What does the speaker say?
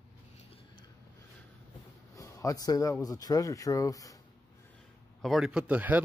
I'd say that was a treasure trove. I've already put the head.